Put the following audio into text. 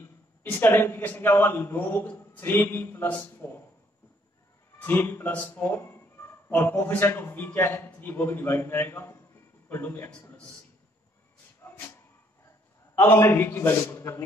इसका आइडेंटिफिकेशन क्या हुआ, log 3b plus 4, 3b plus 4 और coefficient of b क्या है 3, वो भी डिवाइड में आएगा, equal to x plus c। अब हमें b की वैल्यू पुट करनी।